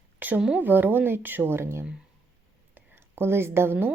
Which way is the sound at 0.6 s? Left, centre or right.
Right.